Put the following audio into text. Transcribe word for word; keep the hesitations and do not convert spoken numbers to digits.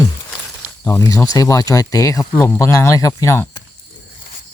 ดอกนี้สงสัยบอจอยเตะครับหล่มปะงังเลยครับพี่น้อง